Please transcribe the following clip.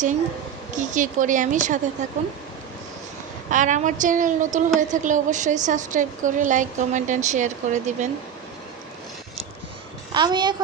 কি কি করি আমি, সাথে থাকুন। আর আমার চ্যানেল নতুন হয়ে থাকলে অবশ্যই সাবস্ক্রাইব করে like, comment and share করে দিবেন। আমি এখন।